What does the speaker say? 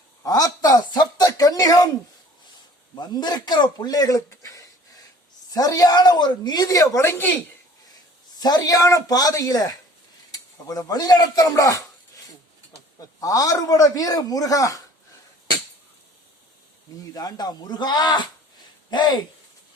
ஆத்தா சப்த கன்னிகளும் வந்திருக்கிற பிள்ளைகளுக்கு சரியான ஒரு நீதியை வழங்கி சரியான பாதையில அவளை வழி நடத்தணும்டா. ஆறுபட வீர முருகா, நீ தாண்டா முருகா. டேய்.